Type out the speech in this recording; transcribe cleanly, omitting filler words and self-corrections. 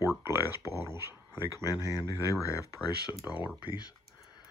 Quart glass bottles. They come in handy. They were half price, $1 a piece.